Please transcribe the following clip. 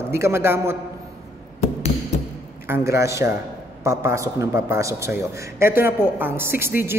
Di ka madamot, ang grasya papasok ng papasok sa'yo. Ito na po ang 6 digit.